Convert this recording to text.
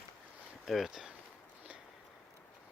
Evet.